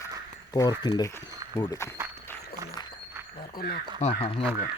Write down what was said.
പോർക്കിന്റെ കൂട്. ആ ആ നോക്കാം.